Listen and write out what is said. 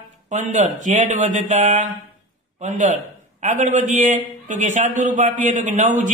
15, Z વધતા 15. આગળ વધીએ તો કે સાદુરૂપ આપીએ તો કે 9.